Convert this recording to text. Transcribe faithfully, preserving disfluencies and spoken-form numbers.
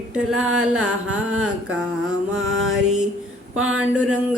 विठ्ठलाला हाका मारी. पांडुरंग.